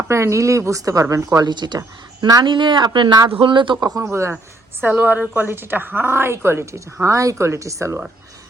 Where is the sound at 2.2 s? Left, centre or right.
Right.